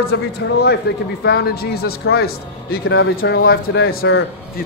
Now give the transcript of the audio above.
Of eternal life, they can be found in Jesus Christ. You can have eternal life today, sir, if you